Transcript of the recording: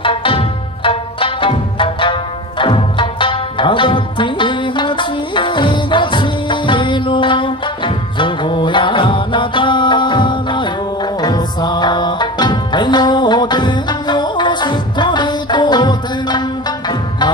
やがて八月のジョゴやなたなよさ、天よ天よしっとりとてん。